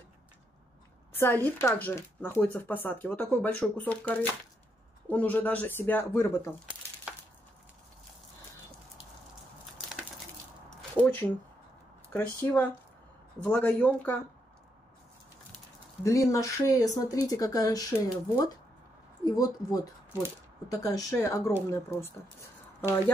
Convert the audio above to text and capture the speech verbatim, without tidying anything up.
Цеолит также находится в посадке. Вот такой большой кусок коры. Он уже даже себя выработал. Очень красиво, влагоемко. Длинная шея. Смотрите, какая шея. Вот и вот, вот, вот. Вот такая шея огромная просто. Я